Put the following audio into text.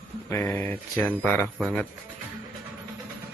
Jan parah banget.